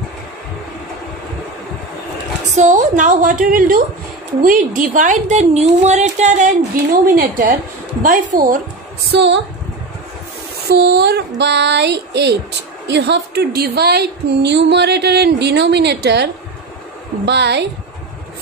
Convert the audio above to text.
So now what we will do? We divide the numerator and denominator by 4. So 4 by 8. You have to divide numerator and denominator by